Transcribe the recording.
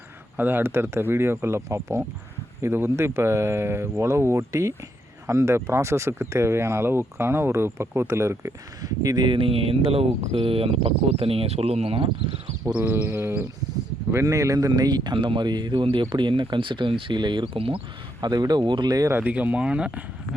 அதை அடுத்தடுத்த வீடியோக்களில் பார்ப்போம். இது வந்து இப்போ உழவு ஓட்டி அந்த ப்ராசஸுக்கு தேவையான அளவுக்கான ஒரு பக்குவத்தில் இருக்குது. இது நீங்கள் எந்த அளவுக்கு அந்த பக்குவத்தை நீங்கள் சொல்லணுன்னா, ஒரு வெண்ணெயிலேருந்து நெய் அந்த மாதிரி இது வந்து எப்படி என்ன கன்சிஸ்டன்சியில் இருக்குமோ அதை விட ஒரு லேயர் அதிகமான.